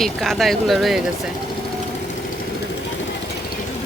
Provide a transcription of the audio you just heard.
কাদা এগুলো রয়ে গেছে।